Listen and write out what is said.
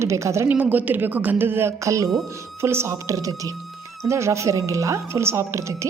ಬೇಕಾದ್ರೆ ನಿಮಗೆ ಗೊತ್ತಿರಬೇಕು, ಗಂಧದ ಕಲ್ಲು ಫುಲ್ ಸಾಫ್ಟ್ ಇರ್ತೈತಿ, ಅಂದ್ರೆ ರಫ್ ಇರಂಗಿಲ್ಲ, ಫುಲ್ ಸಾಫ್ಟ್ ಇರ್ತೈತಿ.